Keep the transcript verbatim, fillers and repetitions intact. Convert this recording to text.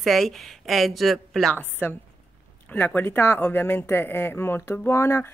Sei Edge Plus. La qualità ovviamente è molto buona.